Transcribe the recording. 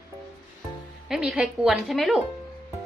ไม่มีใครกวนใช่ไหมลูก